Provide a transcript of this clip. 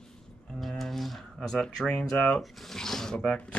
And then as that drains out, I'll go back